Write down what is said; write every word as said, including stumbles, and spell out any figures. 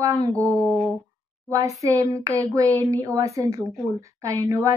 KwangowaseMqekweni, owaseNdlunkulu, kanye.